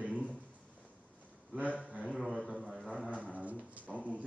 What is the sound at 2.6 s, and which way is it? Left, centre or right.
Speech, centre.